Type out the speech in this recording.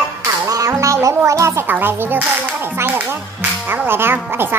Cẩu này là hôm nay mới mua nhá, xe cẩu này review thêm nó có thể xoay được nhá. Đó mọi người thấy không? Có thể xoay.